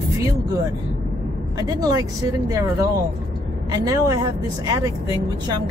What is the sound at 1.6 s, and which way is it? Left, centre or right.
Speech, centre.